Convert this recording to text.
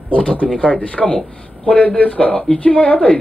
お得に買えて、しかも、これですから、1枚あたり。